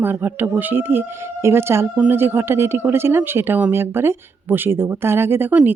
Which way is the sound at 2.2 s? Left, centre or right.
Right.